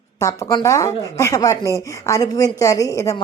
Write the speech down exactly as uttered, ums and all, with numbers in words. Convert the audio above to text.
తప్పకుండా వాటిని అనుభవించాలి. ఏదో.